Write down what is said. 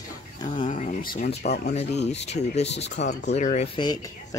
Someone's bought one of these too. This is called Glitterific.